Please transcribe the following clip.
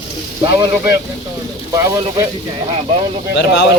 52 रुपये, 52 रुपये, हा, 52 रुपये. बरं, 52.